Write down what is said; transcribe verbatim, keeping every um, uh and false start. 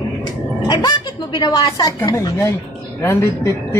Ay, bakit mo binawasan? Huwag ka maingay. three hundred fifty.